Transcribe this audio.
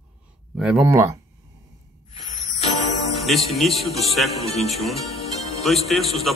Vamos lá. Nesse início do século XXI, 2/3 da